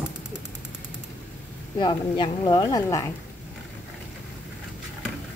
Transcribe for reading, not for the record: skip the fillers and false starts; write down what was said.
Rồi mình vặn lửa lên lại.